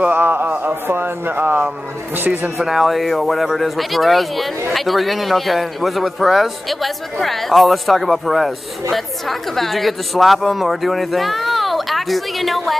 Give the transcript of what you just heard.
A fun season finale or whatever it is with Perez? The reunion, okay. Was it with Perez? It was with Perez. Oh, let's talk about Perez. Let's talk about it. Did you get to slap him or do anything? No, actually, you know what?